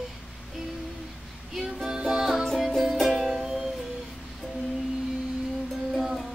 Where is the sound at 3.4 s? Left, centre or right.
Centre.